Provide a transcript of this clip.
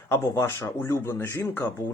Або ваша улюблена жінка, або